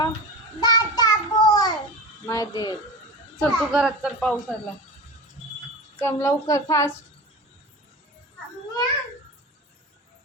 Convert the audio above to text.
दादा बोल. नाही देत. चल तू घरात चल, पाऊस आला. कम लवकर, फास्ट.